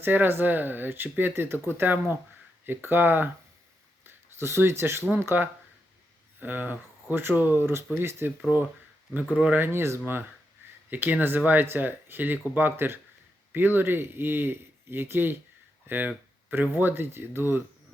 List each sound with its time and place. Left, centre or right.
0.0 s speech: right
9.6 s speech: right